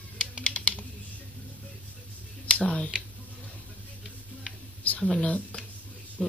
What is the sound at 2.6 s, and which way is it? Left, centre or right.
Tick-tock, left.